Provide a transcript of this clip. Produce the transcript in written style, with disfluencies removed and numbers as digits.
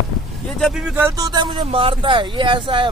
ये जब भी गलत होता है मुझे मारता है, ये ऐसा है।